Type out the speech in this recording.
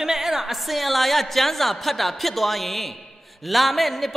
ပေမဲ့အဲ့ဒါအစဉ်အလာရကျမ်းစာဖတ်တာဖြစ်သွားရင်လာမယ့်နှစ်